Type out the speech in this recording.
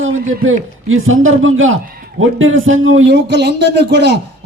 అని చెప్పి ఈ సందర్భంగా వడ్డెర సంఘం యువకులందరినీ కూడా.